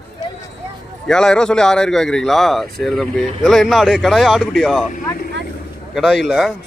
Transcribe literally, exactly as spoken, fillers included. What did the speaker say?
ஏழாயிரம் ரூபா சொல்லி ஆறாயிரம் வாங்குறீங்களா? சரி தம்பி. இதெல்லாம் என்ன ஆடு? கடாயா ஆட்டுக்குட்டியா? கடாய் இல்லை.